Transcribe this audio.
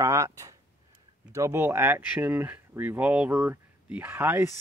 Double action revolver, the High